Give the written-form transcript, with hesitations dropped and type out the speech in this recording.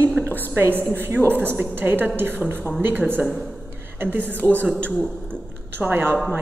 Treatment of space in view of the spectator different from Nicholson. And this is also to try out my